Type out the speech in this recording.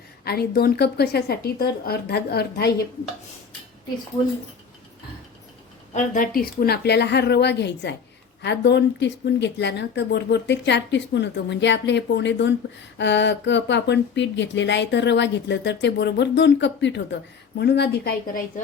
आणि 2 कप कशासाठी, तर अर्धा अर्धा हे टीस्पून, अर्धा टीस्पून आपल्याला हा रवा घ्यायचा आहे. हा 2 टीस्पून घेतला ना तर बरोबर ते 4 टीस्पून होतं. म्हणजे आपले हे 1.75 कप आपण पीठ घेतलेलं आहे, तर रवा घेतलं तर ते बरोबर 2 कप पीठ होतं. म्हणून आधी काय करायचं?